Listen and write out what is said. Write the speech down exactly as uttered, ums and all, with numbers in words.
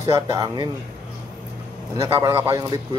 Masih ada angin. Hanya kapal-kapal yang libur.